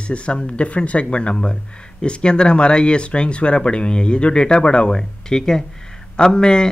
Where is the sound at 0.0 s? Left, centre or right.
Left.